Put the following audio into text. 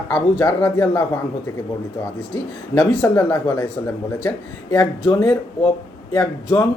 Abu jar রাদিয়াল্লাহু আনহু থেকে বর্ণিত হাদিসটি, নবী সাল্লাল্লাহু আলাইহি সাল্লাম বলেছেন, একজন।